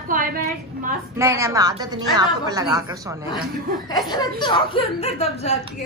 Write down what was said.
नहीं नहीं, हमें आदत नहीं है आंखों पर लगा कर सोने का। ऐसा लगता है आंखें अंदर दब जाती है।